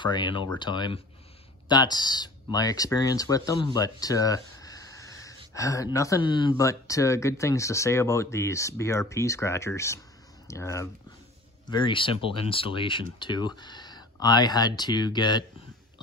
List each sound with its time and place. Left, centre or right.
0.0 s speech: centre